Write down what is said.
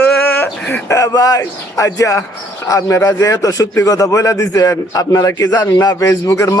ভাই, আচ্ছা আপনারা যে এত সত্যি কথা বলে দিছেন, আপনারা কি জানেন না ফেসবুকের?